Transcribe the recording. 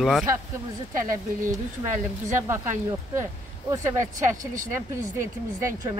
Biz haqqımızı tələb eləyirik, müəllim, bizə baxan yoxdur. O səbəb çəkilişlə prezidentimizdən kömək.